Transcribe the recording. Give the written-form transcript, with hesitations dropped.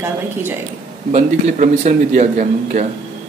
कार्रवाई की जाएगी। बंदी के लिए परमिशन भी दिया गया मैम क्या?